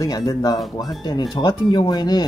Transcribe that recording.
안 된다고 할 때는 저 같은 경우에는.